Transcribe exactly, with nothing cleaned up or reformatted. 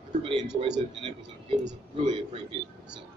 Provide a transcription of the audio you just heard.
Everybody enjoys it, and it was a, it was a really a great vehicle. So.